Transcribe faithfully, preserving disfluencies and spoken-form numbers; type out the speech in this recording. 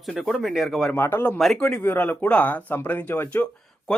ఉంటే కూడా మీరు నేరుగా వారి మాటల్లో మరికొన్ని వివరాలు కూడా సంప్రదించవచ్చు.